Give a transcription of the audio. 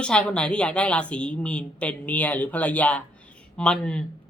ผู้ชายคนไหนที่อยากได้ราศีมีนเป็นเมียหรือภรรยา มัน